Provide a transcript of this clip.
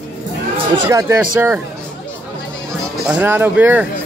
What you got there, sir? A Hinano beer?